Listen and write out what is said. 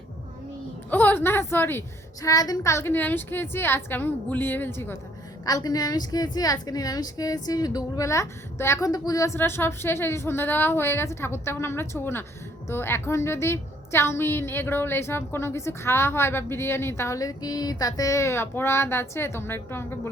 ও না সরি, সারাদিন কালকে নিরামিষ খেয়েছি, আজকে আমি গুলিয়ে ফেলছি কথা। কালকে নিরামিষ খেয়েছি, আজকে নিরামিষ খেয়েছি দুপুরবেলা। তো এখন তো পুজো আচরা সব শেষ, এই যে সন্ধ্যা দেওয়া হয়ে গেছে, ঠাকুর তো এখন আমরা ছোবো না। তো এখন যদি chowmein, egg roll এসব কোনো কিছু খাওয়া হয় বা বিরিয়ানি, তাহলে কি তাতে অপরাধ আছে? তোমরা একটু আমাকে।